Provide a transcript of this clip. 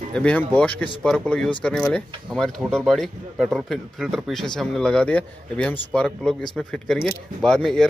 अभी हम बॉश की spark plug use करने वाले। हमारी throttle body petrol filter पीछे से हमने लगा दिया। अभी हम स्पार्क प्लग इसमें फिट करेंगे, बाद में एयर।